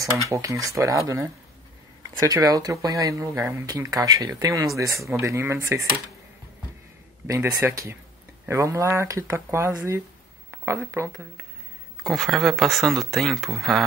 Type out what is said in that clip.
Só um pouquinho estourado, né? Se eu tiver outro, eu ponho aí no lugar, um que encaixa aí. Eu tenho uns desses modelinhos, mas não sei se bem desse aqui. E vamos lá, que tá quase, quase pronta. Conforme vai passando o tempo,